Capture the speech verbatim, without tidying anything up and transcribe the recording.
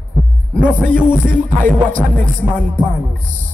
No for use him, I watch a next man pants.